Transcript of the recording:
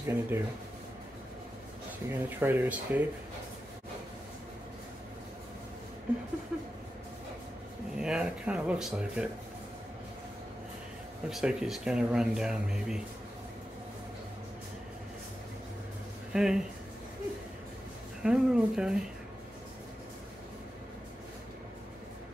Gonna do? Is he gonna try to escape? Yeah, it kind of looks like it. Looks like he's gonna run down maybe. Hey. Hi, little guy.